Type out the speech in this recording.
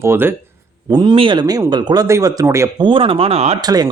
போது உண்மையாலுமே உங்கள் குலதெய்வத்தினுடைய பூரணமான ஆற்றலை.